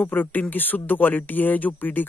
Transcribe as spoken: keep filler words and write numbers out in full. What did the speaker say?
Protein की शुद्ध quality है जो पीडी।